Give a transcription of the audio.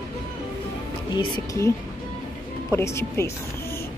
Esse aqui, por este preço.